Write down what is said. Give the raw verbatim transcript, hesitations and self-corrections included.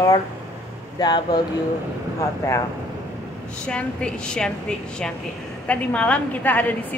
W Hotel. Cantik, cantik, cantik. Tadi malam kita ada di sini.